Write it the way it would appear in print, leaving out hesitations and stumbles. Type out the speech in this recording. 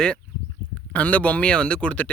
அந்த பொம்மையை வந்து கொடுத்துட்டு.